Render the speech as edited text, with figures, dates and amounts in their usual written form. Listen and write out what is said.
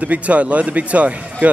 The big toe, load the big toe. Good.